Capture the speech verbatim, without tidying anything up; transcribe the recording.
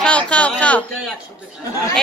খাও খাও খাও।